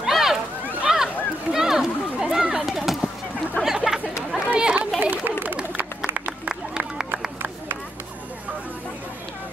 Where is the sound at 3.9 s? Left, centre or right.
Centre.